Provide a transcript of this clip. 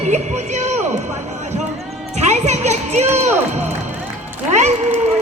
이쁘죠? 잘생겼죠? 네?